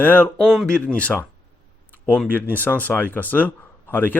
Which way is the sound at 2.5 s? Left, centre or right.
Left.